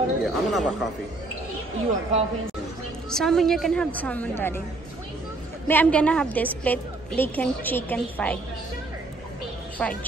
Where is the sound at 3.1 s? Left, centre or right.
Centre.